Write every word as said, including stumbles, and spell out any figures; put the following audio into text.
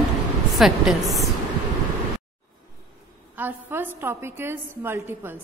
Factors. Our first topic is multiples.